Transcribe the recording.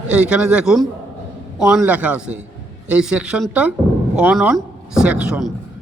এইখানে দেখুন অন লেখা আছে, এই সেকশনটা on on section.